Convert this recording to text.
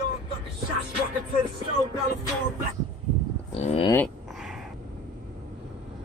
All right.